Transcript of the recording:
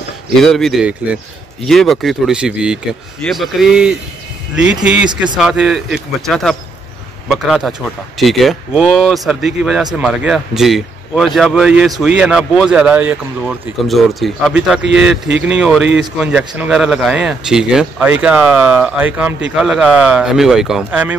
इधर भी देख लें, ये बकरी थोड़ी सी वीक है। ये बकरी ली थी, इसके साथ एक बच्चा था, बकरा था छोटा, ठीक है, वो सर्दी की वजह से मर गया जी। और जब ये सुई है ना, बहुत ज़्यादा ये कमज़ोर थी। कमज़ोर थी। अभी तक ये ठीक नहीं हो रही, इसको इंजेक्शन वगैरह लगाए हैं। ठीक है। आई काम टीका लगा, एमी वाई काम।